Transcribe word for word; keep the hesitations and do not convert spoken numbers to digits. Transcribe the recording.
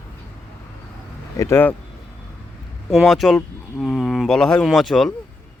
এটা উমাচল বলা হয়, উমাচল।